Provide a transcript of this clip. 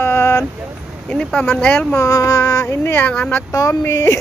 Ini Paman Elmo, ini yang anak Tommy.